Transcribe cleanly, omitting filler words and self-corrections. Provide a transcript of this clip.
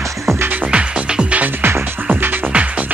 (no speech)